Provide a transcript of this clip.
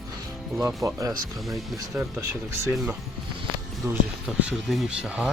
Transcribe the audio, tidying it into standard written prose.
Лапа Еска, навіть не стерта ще так сильно. Дуже так всередині все гарно.